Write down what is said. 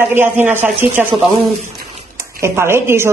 Quería hacer unas salchichas o para un espaguetis o.